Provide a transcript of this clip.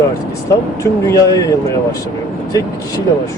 Artık İslam tüm dünyaya yayılmaya başlanıyor. Tek bir kişiyle başlıyor.